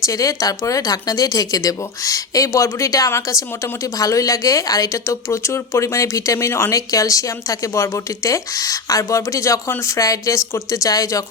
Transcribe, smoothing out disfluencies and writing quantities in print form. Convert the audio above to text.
চেড়ে তারপরে ঢাকনা দিয়ে ঢেকে দেব। এই বরবটিটা আমার কাছে মোটামুটি ভালোই লাগে। আর এটা তো প্রচুর পরিমাণে ভিটামিন, অনেক ক্যালসিয়াম থাকে বরবটিতে। আর বরবটি যখন ফ্রায়েড রাইস করতে যাই, যখন